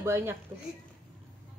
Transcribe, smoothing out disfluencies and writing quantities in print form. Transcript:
Banyak tuh.